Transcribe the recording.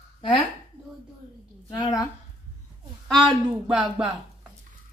Ẹ́ rárá. Alùgbàgbà.